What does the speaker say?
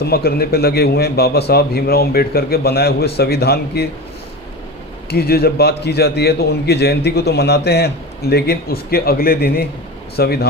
करने पे लगे हुए हैं। बाबा साहब भीमराव अंबेडकर के बनाए हुए संविधान की जो जब बात की जाती है तो उनकी जयंती को तो मनाते हैं, लेकिन उसके अगले दिन ही संविधान।